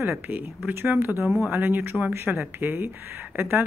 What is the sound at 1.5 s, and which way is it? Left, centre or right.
Speech, right.